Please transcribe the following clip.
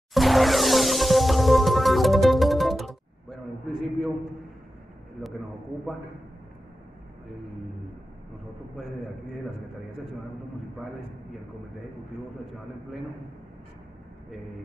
Bueno, en un principio, lo que nos ocupa, nosotros pues desde aquí, desde la Secretaría Seccional de Asuntos Municipales y el Comité Ejecutivo Seccional en Pleno,